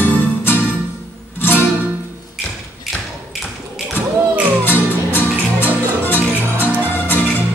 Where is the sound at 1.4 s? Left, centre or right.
Left.